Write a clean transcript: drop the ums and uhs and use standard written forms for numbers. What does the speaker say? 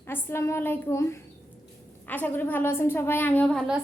আসসালামু আলাইকুম। আশা করি ভালো আছেন সবাই, আমিও ভালো আছি।